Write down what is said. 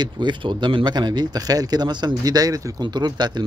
وقفت قدام المكنه دي، تخيل كده مثلا دي دايرة ال control بتاعت.